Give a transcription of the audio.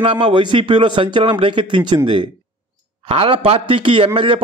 వైసీపీలో సంచలనం రేకెత్తించింది. ఆళ్ల పార్టీకి ఎమ్మెల్యే.